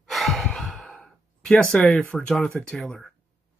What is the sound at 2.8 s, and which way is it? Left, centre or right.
Speech, centre.